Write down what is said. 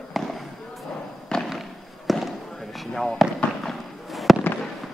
Sib nyaub.